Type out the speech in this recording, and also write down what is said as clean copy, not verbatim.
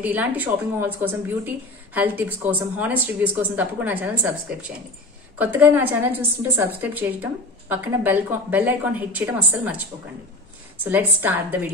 ఇలాంటి shopping halls కోసం, beauty health tips కోసం, హానెస్ట్ రివ్యూస్ కోసం తప్పకుండా నా ఛానల్ సబ్స్క్రైబ్ చేయండి. కొత్తగా నా ఛానల్ చూస్తుంటే సబ్స్క్రైబ్ చేయడం, పక్కన bell icon hit చేయడం అస్సలు మర్చిపోకండి. So let's start the video.